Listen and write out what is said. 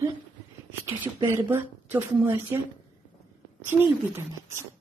Ești o superbă, ce-o frumoasă. Cine-i iubita mea? Cine?